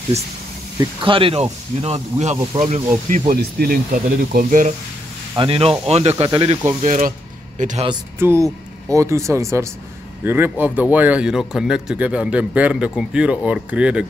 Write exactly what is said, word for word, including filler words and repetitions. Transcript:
He, he cut it off. You know, we have a problem of people stealing catalytic converter, and you know, on the catalytic converter, it has two O two sensors. You rip off the wire, you know, connect together and then burn the computer or create a.